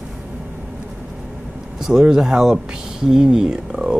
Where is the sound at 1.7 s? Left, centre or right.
Centre.